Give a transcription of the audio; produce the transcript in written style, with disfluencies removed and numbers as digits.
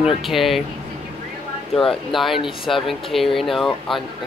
100K. They're at 97K right now.